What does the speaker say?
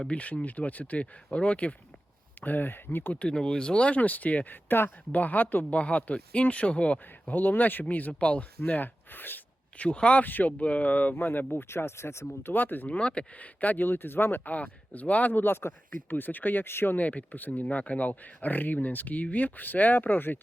Більше ніж 20 років нікотинової залежності та багато-багато іншого. Головне, щоб мій запал не вчухав, щоб в мене був час все це монтувати, знімати та ділити з вами. А з вас, будь ласка, підписочка, якщо не підписані на канал Рівненський Вівк, все про життя.